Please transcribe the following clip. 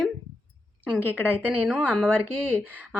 ఇంక ఇక్కడైతే నేను అమ్మవారికి